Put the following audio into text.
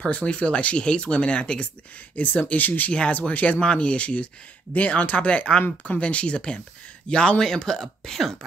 personally feel like she hates women, and I think it's some issues she has with her. She has mommy issues. Then on top of that, I'm convinced she's a pimp. Y'all went and put a pimp.